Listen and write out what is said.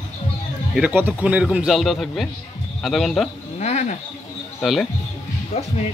এটা কতক্ষণ এরকম জাল দেওয়া থাকবে? আধা ঘন্টা? না না, তাহলে 10 মিনিট।